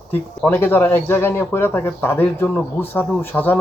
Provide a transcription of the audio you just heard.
ঠিক অনেকে যারা এক জায়গায় নিয়ে পড়ে থাকে তাদের জন্য গুছানো সাজানো।